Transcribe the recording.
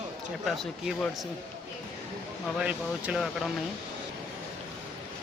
Laptops, keyboards, mobile పౌచ్లు అక్కడ ఉన్నాయి.